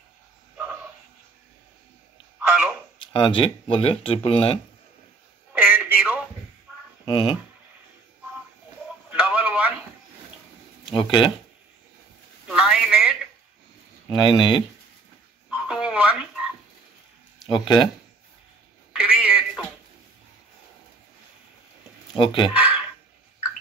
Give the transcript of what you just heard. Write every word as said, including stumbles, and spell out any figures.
Hello. हाँ जी, बोलिए। Triple nine eight zero hmm double one okay. Nine eight nine eight two one okay. Three eight two. Okay.